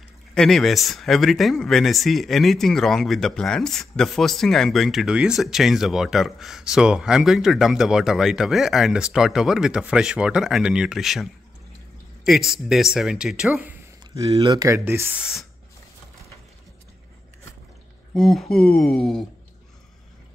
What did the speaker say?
Anyways, every time when I see anything wrong with the plants, the first thing I'm going to do is change the water. So I'm going to dump the water right away and start over with the fresh water and nutrition. It's day 72. Look at this. Woohoo!